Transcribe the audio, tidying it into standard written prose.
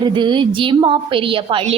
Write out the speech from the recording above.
ஜிம்மா பெரிய பள்ளி.